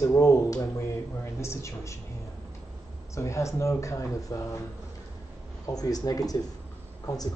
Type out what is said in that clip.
A role when we're in this situation here. So it has no kind of obvious negative consequence.